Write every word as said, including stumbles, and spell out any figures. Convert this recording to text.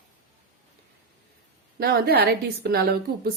நான் வந்து அரை டீஸ்பூன் அளவுக்கு உப்பு.